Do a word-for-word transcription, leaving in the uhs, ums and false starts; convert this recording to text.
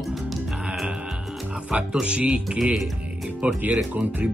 eh, ha fatto sì che il portiere contribuisca.